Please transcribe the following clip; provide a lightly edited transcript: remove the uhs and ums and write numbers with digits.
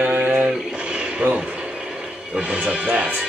Boom. It opens up that.